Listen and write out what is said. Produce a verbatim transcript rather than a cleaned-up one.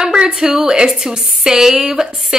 Number two is to save, save,